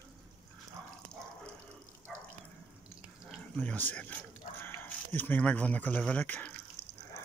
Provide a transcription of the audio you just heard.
Nagyon szép. Itt még megvannak a levelek.